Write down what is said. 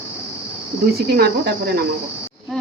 2 city মারবো, তারপরে নামাবো।